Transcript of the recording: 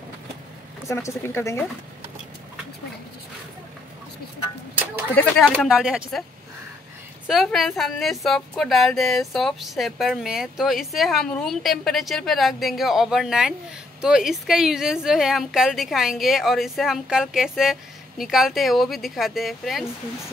इसे हम अच्छे से फिल कर देंगे। तो देख सकते हैं आप, इसे हम डाल दिया है अच्छे से। सो फ्रेंड्स, हमने सोप को डाल दिया सोप शेपर में। तो इसे हम रूम टेम्परेचर पे रख देंगे ओवरनाइट। तो इसका यूजेस जो है हम कल दिखाएंगे और इसे हम कल कैसे निकालते हैं वो भी दिखाते हैं फ्रेंड्स।